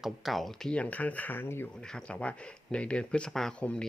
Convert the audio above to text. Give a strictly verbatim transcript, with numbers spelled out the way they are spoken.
เก่าๆที่ยังค้างๆอยู่นะครับ แต่ว่าในเดือนพฤษภาคมนี้